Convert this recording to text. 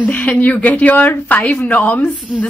Then you get your 5 norms.